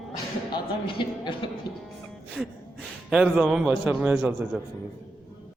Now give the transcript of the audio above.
Adam. Her zaman başarmaya çalışacaksınız.